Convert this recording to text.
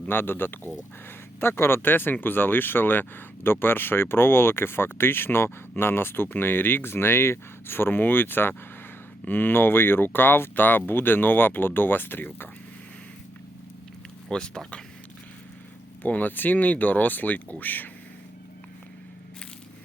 Одна додаткова. Та коротесеньку залишили до першої проволоки, фактично на наступний рік з неї сформується новий рукав та буде нова плодова стрілка. Ось так. Повноцінний дорослий кущ.